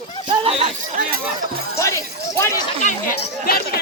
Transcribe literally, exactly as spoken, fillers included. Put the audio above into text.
போடி போடி சக்காயிட்டு. தெரிஞ்சுக்க.